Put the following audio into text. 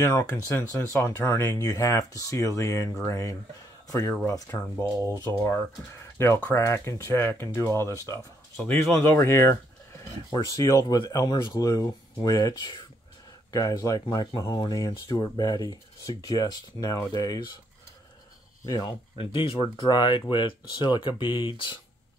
General consensus on turning, you have to seal the end grain for your rough turn bowls, or they'll crack and check and do all this stuff. So these ones over here were sealed with Elmer's glue, which guys like Mike Mahoney and Stuart Batty suggest nowadays. You know, and these were dried with silica beads.